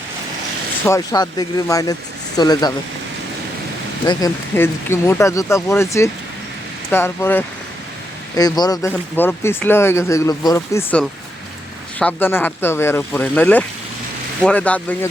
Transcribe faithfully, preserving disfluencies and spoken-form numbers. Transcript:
ছয় সাত degree minus চলে যাবে। দেখেন এই কি মোটা জুতা পরেছি, তারপরে এই বরফ দেখেন, বরফ পিছলে হয়ে গেছে, এগুলো বরফ পিছল, সাবধানে হাঁটতে হবে এর উপরে, নইলে পরে দাঁত ভেঙে।